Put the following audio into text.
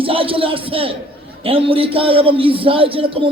Israel চলে আসছে। America এবং ইসরায়েল যেরকম।